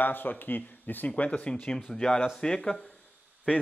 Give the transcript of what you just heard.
Aqui de 50 centímetros de área seca, fez.